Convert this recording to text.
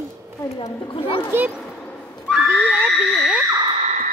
Hangi?